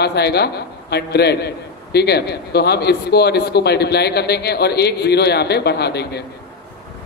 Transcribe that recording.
पास आएगा 100, ठीक है। तो हम इसको और इसको मल्टीप्लाई कर देंगे और एक जीरो यहाँ पे बढ़ा देंगे।